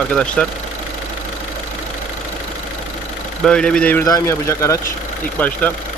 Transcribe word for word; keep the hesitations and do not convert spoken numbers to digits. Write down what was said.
Arkadaşlar. Böyle bir devir daim yapacak araç ilk başta.